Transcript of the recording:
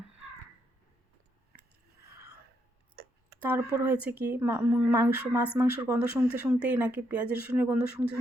তারপর হয়েছে কি, মাছ মাংসের গন্ধ শুনতে শুনতেই নাকি পেঁয়াজ রসুনের গন্ধ শুনতে।